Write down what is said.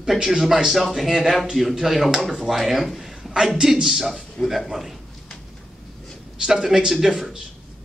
Pictures of myself to hand out to you and tell you how wonderful I am. I did stuff with that money. Stuff that makes a difference.